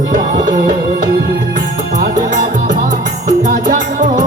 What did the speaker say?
পাগলি পাগলা বাবা গাজা।